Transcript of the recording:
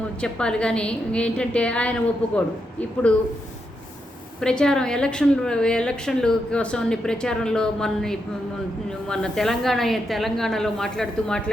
చెప్పాలి. కానీ ఏంటంటే ఆయన ఒప్పుకోడు. ఇప్పుడు ప్రచారం ఎలక్షన్లు కోసం ప్రచారంలో మొన్న తెలంగాణలో మాట్లాడుతూ.